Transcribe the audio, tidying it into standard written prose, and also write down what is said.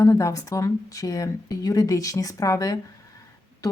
Законодавством чи юридичні справи.